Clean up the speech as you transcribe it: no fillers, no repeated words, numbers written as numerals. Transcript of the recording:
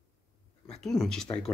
Ma tu non ci stai con